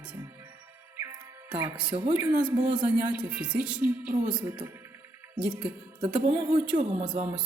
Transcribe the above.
Так, сьогодні у нас було заняття фізичний розвиток. Дітки, за допомогою чого ми з вами